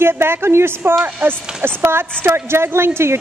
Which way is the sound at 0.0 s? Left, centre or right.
Right.